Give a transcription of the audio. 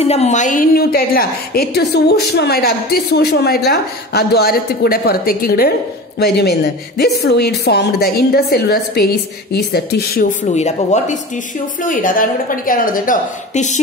മൈന്യൂട്ടായിട്ടുള്ള, ഏറ്റവും സൂക്ഷ്മമായിട്ട്, അതിസൂക്ഷ്മമായിട്ടുള്ള ആ ദ്വാരത്തിൽ കൂടെ പുറത്തേക്ക് ഇങ്ങോട്ട് വരുമെന്ന്. This fluid formed the intercellular space is the tissue fluid. അപ്പൊ what is tissue fluid? അതാണ് ഇവിടെ പഠിക്കാനുള്ളത് കേട്ടോ. ടിഷ്യൂ.